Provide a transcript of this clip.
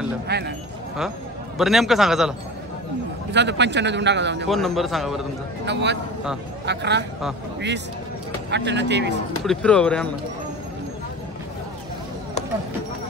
आहे ना. हा, बरं, नेमकं सांगा चला. जाऊ 95 देऊन टाका, जाऊन. फोन नंबर सांगा बरं तुमचा. 90 11 20 98 23. थोडी फिरवा बरं यांना.